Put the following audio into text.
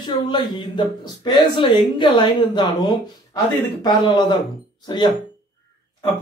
உள்ள இந்த ஸ்பேஸ்ல எங்க லைன் இருந்தாலும் அது இதுக்கு பேரலா தான் இருக்கும். சரியா?